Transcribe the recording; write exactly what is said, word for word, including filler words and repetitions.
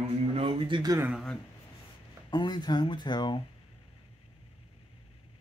Don't even know if we did good or not. Only time will tell.